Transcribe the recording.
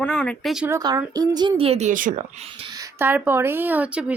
অনেকটাই ছিল, কারণ ইঞ্জিন দিয়ে দিয়েছিল। তারপরেই হচ্ছে।